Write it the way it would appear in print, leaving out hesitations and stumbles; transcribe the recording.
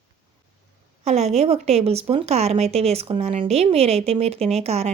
అలాగే 1 table spoon కారం అయితే వేసుకున్నానండి. మీరైతే మీరు తినే కారాన్ని